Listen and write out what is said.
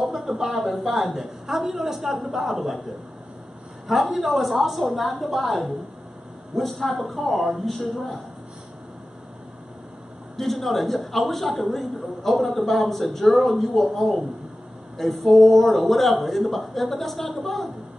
Open up the Bible and find that. How do you know that's not in the Bible like that? How do you know it's also not in the Bible which type of car you should drive? Did you know that? Yeah, I wish I could open up the Bible and say, Gerald, you will own a Ford or whatever in the Bible. But that's not in the Bible.